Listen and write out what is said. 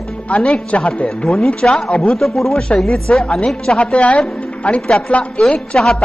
अनेक चाहते आहेत. धोनीच्या अभूतपूर्व शैलीचे अनेक चाहते आहेत आणि त्यातला एक चाहता.